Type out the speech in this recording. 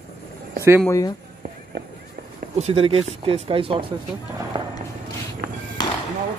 Same वही है, उसी तरीके के स्काई शॉट्स है इसमें।